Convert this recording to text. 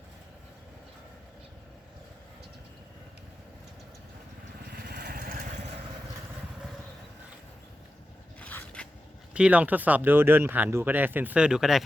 พี่ลองทดสอบดูเดินผ่านดูก็ได้เซ็นเซอร์ดูก็ได้